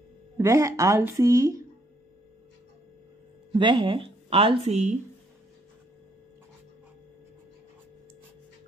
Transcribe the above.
वह आलसी।